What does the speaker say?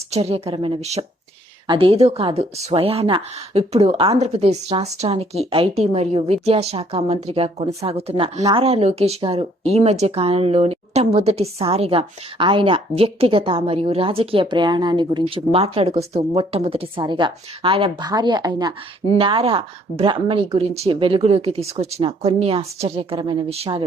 ఆశ్చర్యకరమైన విషయం. అదేదో కాదు, స్వయాన ఇప్పుడు ఆంధ్రప్రదేశ్ రాష్ట్రానికి IT మరియు విద్యాశాఖ మంత్రిగా కొనసాగుతున్న నారా లోకేష్ గారు ఈ మధ్య కాలంలోని మొట్టమొదటిసారిగా ఆయన వ్యక్తిగత మరియు రాజకీయ ప్రయాణాన్ని గురించి మాట్లాడుకొస్తూ మొట్టమొదటిసారిగా ఆయన భార్య అయిన నారా బ్రాహ్మణి గురించి వెలుగులోకి తీసుకొచ్చిన కొన్ని ఆశ్చర్యకరమైన విషయాలు.